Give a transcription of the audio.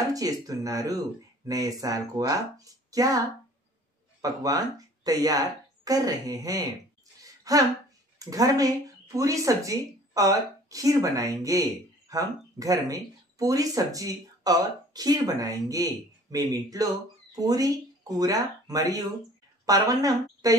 చేస్తున్నారు? नए साल को आप क्या पकवान तैयार कर रहे हैं? हम घर में पूरी सब्जी और खीर बनाएंगे। हम घर में पूरी सब्जी और खीर बनाएंगे। మేమింట్లో పూరి కూర మరియు పరమాన్నం.